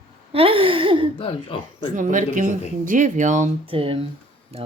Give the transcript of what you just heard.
Oddalić. O, Z numerkiem 9.